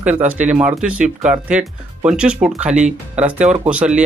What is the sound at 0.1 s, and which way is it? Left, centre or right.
Speech, centre.